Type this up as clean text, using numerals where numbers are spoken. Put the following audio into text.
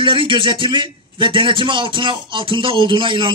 Gözetimi ve denetimi altında olduğuna inandığımız.